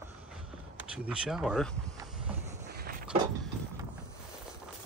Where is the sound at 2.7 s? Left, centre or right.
Right.